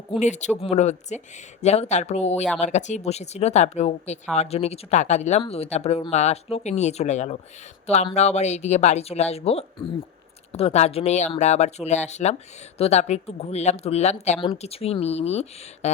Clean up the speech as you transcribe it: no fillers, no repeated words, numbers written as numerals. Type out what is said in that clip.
কুনের চোখ মনে হচ্ছে। যাই হোক, তারপরে ওই আমার কাছেই বসেছিল। তারপরে ওকে খাওয়ার জন্য কিছু টাকা দিলাম, ওই তারপরে ওর মা আসলো, ওকে নিয়ে চলে গেল। তো আমরাও আবার এইদিকে বাড়ি চলে আসবো, তো তার জন্যই আমরা আবার চলে আসলাম। তো তারপরে একটু ঘুরলাম টুরলাম, তেমন কিছুই নিইনি।